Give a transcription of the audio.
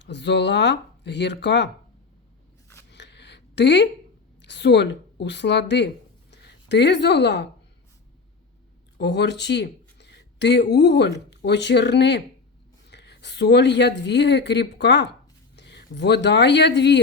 Зола гірка. Ти, соль, услади, ти, зола, огорчи, ти, уголь, очерни. Соль ядвіги кріпка, вода ядвіги.